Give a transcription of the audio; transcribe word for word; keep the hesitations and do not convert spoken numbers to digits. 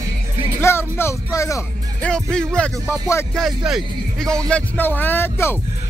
Let them know straight up. M P Records, my boy K J. He gonna let you know how it go.